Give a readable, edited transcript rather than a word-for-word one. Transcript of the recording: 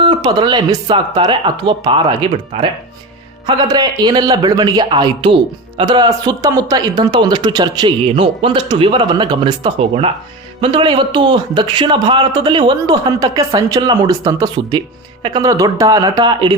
ಸ್ವಲ್ಪದರಲ್ಲೇ miss ಆಗ್ತಾರೆ ಅಥವಾ ಪಾರಾಗಿ ಬಿಡ್ತಾರೆ. ಹಾಗಾದ್ರೆ ಏನೆಲ್ಲ ಬೆಳವಣಿಗೆ ಆಯಿತು, ಅದರ ಸುತ್ತಮುತ್ತ ಇದ್ದಂಥ ಒಂದಷ್ಟು ಚರ್ಚೆ ಏನು, ಒಂದಷ್ಟು ವಿವರವನ್ನು ಗಮನಿಸ್ತಾ ಹೋಗೋಣ. ಬಂಧುಗಳೇ, ಇವತ್ತು ದಕ್ಷಿಣ ಭಾರತದಲ್ಲಿ ಒಂದು ಹಂತಕ್ಕೆ ಸಂಚಲನ ಮೂಡಿಸಿದಂಥ ಸುದ್ದಿ. ಯಾಕಂದ್ರೆ ದೊಡ್ಡ ನಟ, ಇಡೀ